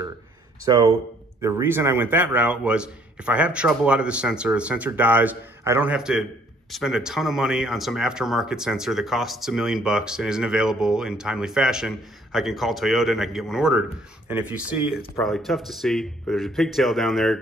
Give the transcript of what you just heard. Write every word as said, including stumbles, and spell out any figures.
So the reason I went that route was if I have trouble out of the sensor, the sensor dies, I don't have to spend a ton of money on some aftermarket sensor that costs a million bucks and isn't available in timely fashion. I can call Toyota and I can get one ordered. And if you see, it's probably tough to see, but there's a pigtail down there.